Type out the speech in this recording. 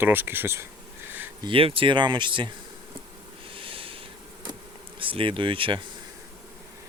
Трошки щось є в цій рамочці. Слідуюча.